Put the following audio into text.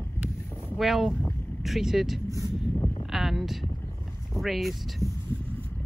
Well treated and raised.